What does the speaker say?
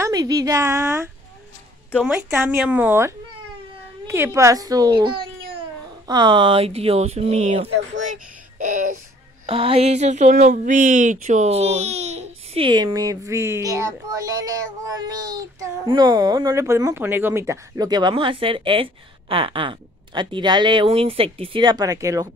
Mi vida. ¿Cómo está, mi amor? ¿Qué pasó? Ay, Dios mío. Ay, esos son los bichos. Sí, mi vida. No, no le podemos poner gomita. Lo que vamos a hacer es a tirarle un insecticida para que los